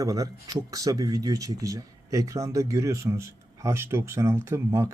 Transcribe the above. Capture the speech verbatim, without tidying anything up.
Merhabalar, çok kısa bir video çekeceğim. Ekranda görüyorsunuz H doksan altı Max.